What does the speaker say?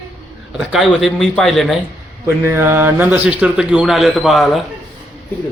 आता काय होते मी पाहिलं नाही, पण नंदा सिस्टर तर घेऊन आल्या तर बाळाला. तिकडे.